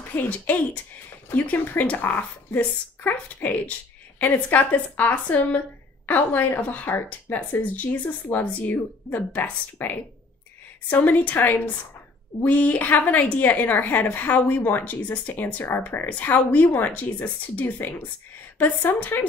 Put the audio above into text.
Page 8, you can print off this craft page, and it's got this awesome outline of a heart that says, Jesus loves you the best way. So many times we have an idea in our head of how we want Jesus to answer our prayers, how we want Jesus to do things. But sometimes